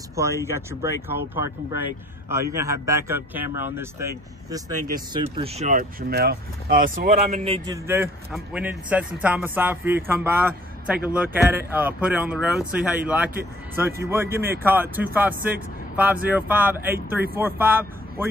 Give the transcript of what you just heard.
Display, you got your brake hold, parking brake. You're gonna have backup camera on this thing. This thing is super sharp, Tramell. So what I'm gonna need you to do, we need to set some time aside for you to come by, take a look at it, put it on the road, see how you like it. So if you would, give me a call at 256-505-8345, or